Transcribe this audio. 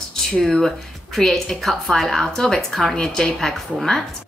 to create a cut file out of. It's currently a JPEG format.